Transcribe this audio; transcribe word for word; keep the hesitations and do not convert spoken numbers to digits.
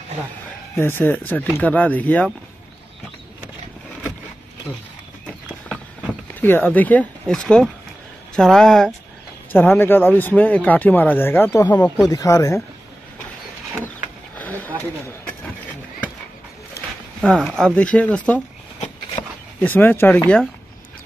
जैसे सेटिंग कर रहा है, देखिए आप, ठीक है। अब देखिए इसको चढ़ाया है, चढ़ाने के बाद अब इसमें एक काठी मारा जाएगा, तो हम आपको दिखा रहे हैं। हाँ, अब देखिए दोस्तों इसमें चढ़ गया।